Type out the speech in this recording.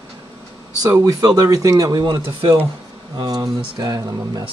So we filled everything that we wanted to fill. This guy, and I'm a mess.